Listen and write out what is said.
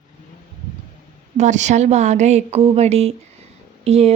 వర్షాలు బాగా ఎక్కువ పడి.